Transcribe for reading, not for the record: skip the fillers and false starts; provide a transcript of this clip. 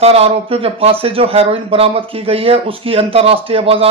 आरोपियों के पास से जो हेरोइन बरामद की गई है उसकी अंतर्राष्ट्रीय बाजार।